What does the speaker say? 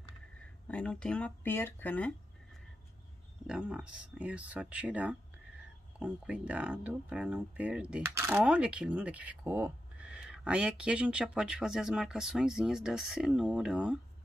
Aí não tem uma perca, né? Da massa. Aí é só tirar com cuidado pra não perder. Olha que linda que ficou. Aí, aqui a gente já pode fazer as marcaçõezinhas da cenoura, ó.